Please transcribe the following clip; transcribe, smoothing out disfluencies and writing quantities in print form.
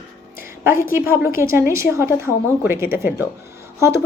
পাখি কি ভাবলো কে জানে, সে হঠাৎ হাউমাউ করে কেঁদে ফেললো। হতভম্ব।